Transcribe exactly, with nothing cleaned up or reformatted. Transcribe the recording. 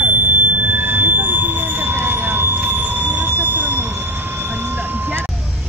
Here comes Amanda Barrier. Get.